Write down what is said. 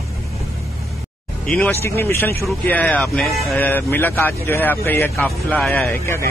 University ने mission शुरू किया है आपने, मिलक आज जो है आपका यह काफिला आया है, क्या?